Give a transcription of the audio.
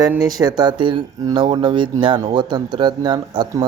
त्यांनी शेतातील नवनवीन ज्ञान व तंत्रज्ञान.